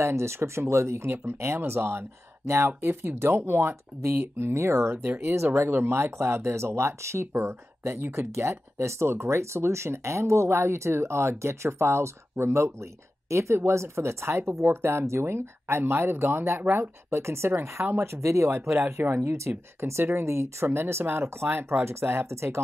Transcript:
In the description below that you can get from Amazon. Now, if you don't want the mirror, there is a regular MyCloud that is a lot cheaper that you could get. That's still a great solution and will allow you to get your files remotely. If it wasn't for the type of work that I'm doing, I might have gone that route, but considering how much video I put out here on YouTube, considering the tremendous amount of client projects that I have to take on,